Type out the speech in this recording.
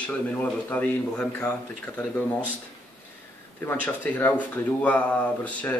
Minule Vltavín, Bohemka, teďka tady byl Most. Ty manšafty hrajou v klidu a prostě.